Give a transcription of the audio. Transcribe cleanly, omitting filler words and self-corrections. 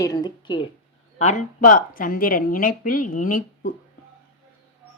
இருந்து கேள். அருட்பா சந்திரன் இணைப்பில் இனிப்பு.